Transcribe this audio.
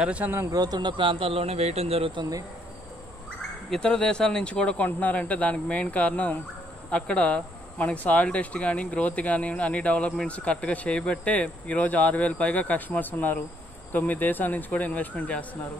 ఎర్రచందనం గ్రోత్ ఉన్న ప్రాంతాల్లోనే వేయటం జరుగుతుంది. ఇతర దేశాల నుంచి కూడా కొంటున్నారంటే దానికి మెయిన్ కారణం అక్కడ మనకి సాయిల్ టెస్ట్ కానీ గ్రోత్ కానీ అన్ని డెవలప్మెంట్స్ కరెక్ట్గా చేయబట్టే ఈరోజు 6000 పైగా కస్టమర్స్ ఉన్నారు. 9 దేశాల నుంచి కూడా ఇన్వెస్ట్మెంట్ చేస్తున్నారు.